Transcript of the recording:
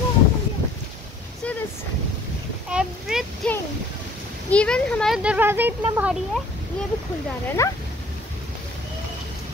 See this, everything, even हमारा दरवाजा इतना भारी है, ये भी खुल जा रहा है ना।